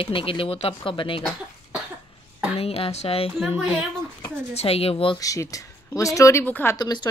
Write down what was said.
देखने के लिए, वो तो आपका बनेगा। नहीं आशाएं हिंदी। अच्छा ये वर्कशीट, वो स्टोरी बुक हाथों में।